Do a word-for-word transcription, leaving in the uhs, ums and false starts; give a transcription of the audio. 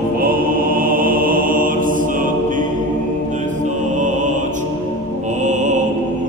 Varsă timp de zaci.